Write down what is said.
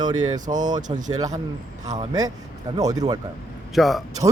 갤러리에서 전시회를 한 다음에 그다음에 어디로 갈까요? 자,